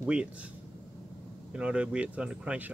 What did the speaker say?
Weights, you know, the weights on the crankshaft.